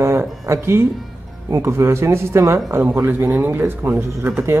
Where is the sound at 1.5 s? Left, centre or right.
Right.